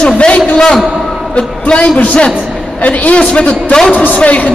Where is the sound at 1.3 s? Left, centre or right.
Left.